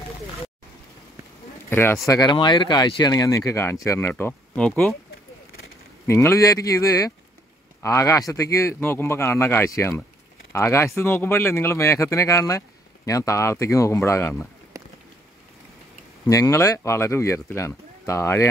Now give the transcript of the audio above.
രസകരമായൊരു കാഴ്ചയാണ് ഞാൻ നിങ്ങൾക്ക് കാണിച്ചു തരണത് കേട്ടോ. നോക്കൂ, നിങ്ങൾ വിചാരിക്കും ഇത് ആകാശത്തേക്ക് നോക്കുമ്പോൾ കാണുന്ന കാഴ്ചയാണ്. ആകാശത്ത് നോക്കുമ്പോഴല്ലേ നിങ്ങൾ മേഘത്തിനെ കാണുന്നത്. ഞാൻ താഴത്തേക്ക് നോക്കുമ്പോഴാണ് കാണുന്നത്. ഞങ്ങൾ വളരെ ഉയരത്തിലാണ്, താഴെ.